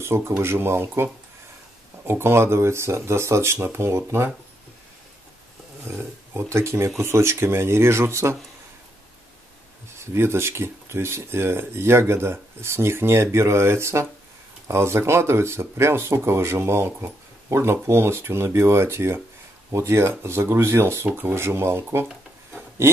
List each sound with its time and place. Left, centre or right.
0.0 s speech: right
5.9 s speech: right
9.9 s speech: right
21.5 s speech: right